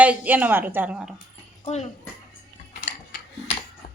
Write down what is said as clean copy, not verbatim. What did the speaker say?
એનો વારો, તારો વારો. કોણ?